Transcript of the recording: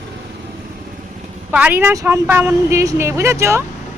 পারি না শম্পা এমন জিনিস নেই, বুঝেছো?